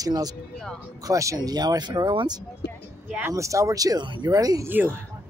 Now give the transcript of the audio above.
Asking those questions. Y'all ready for the real ones? Yeah. I'm gonna start with you. You ready? You.